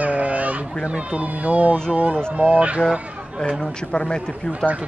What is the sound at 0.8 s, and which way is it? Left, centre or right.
Speech, right.